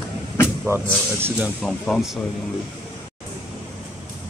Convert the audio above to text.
Car have accident from front side only.